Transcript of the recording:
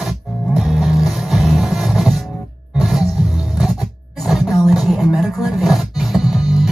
Technology and medical advancement.